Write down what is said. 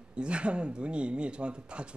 이 사람은 눈이 이미 저한테 다.